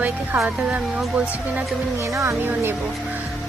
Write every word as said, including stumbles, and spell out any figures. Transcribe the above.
সবাইকে খাওয়াতে হবে। আমিও বলছি কিনা তুমি নিয়ে নাও, আমিও নেবো।